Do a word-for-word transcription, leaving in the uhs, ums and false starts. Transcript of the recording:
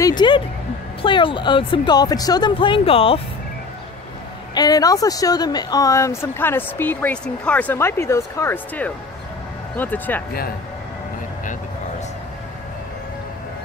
They did play uh, some golf. It showed them playing golf. And it also showed them um, some kind of speed racing car. So it might be those cars too. We'll have to check. Yeah, might have had the cars.